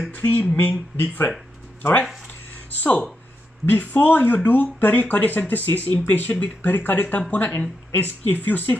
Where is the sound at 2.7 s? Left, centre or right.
Left.